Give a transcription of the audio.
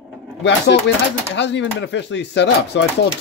Well, it hasn't even been officially set up. So I've sold